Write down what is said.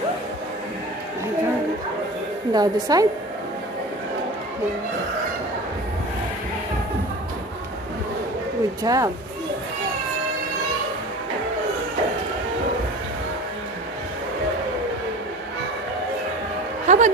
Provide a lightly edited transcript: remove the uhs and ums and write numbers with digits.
The other side. Good job. How about